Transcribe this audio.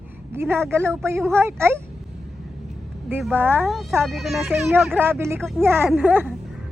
Ginagalaw pa yung heart. Ay! 'Di ba? Sabi ko na sa inyo, grabe likot niyan.